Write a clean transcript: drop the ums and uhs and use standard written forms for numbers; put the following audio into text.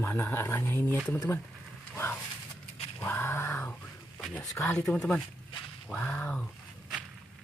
Mana arahnya ini ya teman-teman? Wow, wow, banyak sekali teman-teman. Wow.